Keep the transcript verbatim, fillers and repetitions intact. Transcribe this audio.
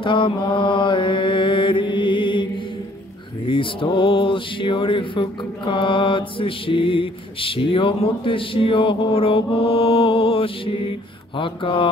たまえり。クリスト死より復活し、死をもって死を滅ぼし、墓。